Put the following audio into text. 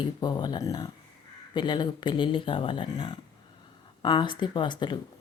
పోవాలన్నా, పిల్లలకు పెళ్ళిళ్ళు కావాలన్నా, ఆస్తిపాస్తులు.